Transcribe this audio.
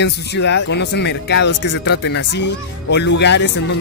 En su ciudad conocen mercados que se traten así o lugares en donde